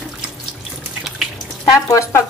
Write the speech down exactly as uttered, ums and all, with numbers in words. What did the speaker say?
Tapos, pag